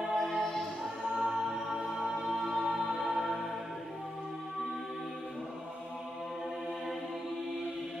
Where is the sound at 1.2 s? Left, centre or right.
Centre.